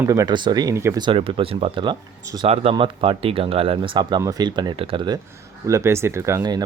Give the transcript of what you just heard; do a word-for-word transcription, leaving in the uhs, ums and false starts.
To metro story. இன்றைக்கி episode எப்படி போச்சுன்னு பார்த்துடலாம். ஸோ சாரதாம்மா, பாட்டி, கங்கா எல்லாருமே சாப்பிடாம ஃபீல் பண்ணிட்டு இருக்கிறது. உள்ளே பேசிகிட்டு இருக்காங்க. என்ன?